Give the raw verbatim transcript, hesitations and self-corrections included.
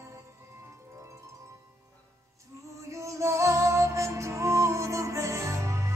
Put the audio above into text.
Through your love and through the rain.